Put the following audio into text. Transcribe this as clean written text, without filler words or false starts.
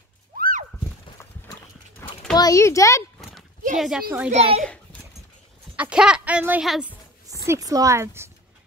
Well, are you dead? Yes, yeah, definitely dead. A cat only has 6 lives.